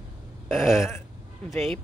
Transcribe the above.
Vape.